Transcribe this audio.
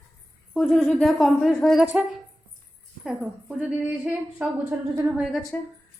পুজো টুজো দেওয়া কমপ্লিট হয়ে গেছে। দেখো পুজো দিয়ে দিয়েছি, সব গুছানো টুছানো হয়ে গেছে।